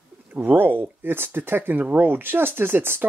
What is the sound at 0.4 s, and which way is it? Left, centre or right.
Speech, right.